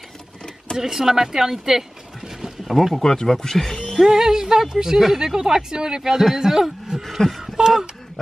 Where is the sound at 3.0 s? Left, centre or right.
Left.